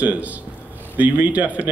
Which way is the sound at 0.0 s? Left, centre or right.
Centre.